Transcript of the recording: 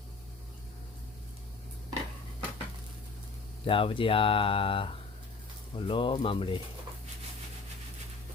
자, 아버지야, 걸로 마무리.